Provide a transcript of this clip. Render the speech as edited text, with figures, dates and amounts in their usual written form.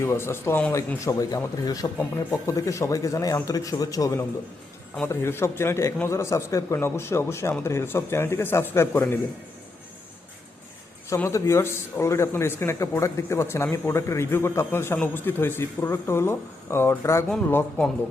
Viewers, আসসালামু আলাইকুম সবাইকে। আমাদের হেলথ শপ কোম্পানির পক্ষ থেকে সবাইকে জানাই আন্তরিক শুভেচ্ছা ও অভিনন্দন। আমাদের হেলথ শপ চ্যানেলটি এখনও যারা সাবস্ক্রাইব করেন, অবশ্যই অবশ্যই আমাদের হেলথ শপ চ্যানেলটিকে সাবস্ক্রাইব করে নেবেন। সম্মানিত ভিউয়ার্স, অলরেডি আপনার স্ক্রিনে একটা প্রোডাক্ট দেখতে পাচ্ছেন। আমি প্রোডাক্টের রিভিউ করতে আপনাদের সামনে উপস্থিত হয়েছি। প্রোডাক্টটা হলো dragon lock condom.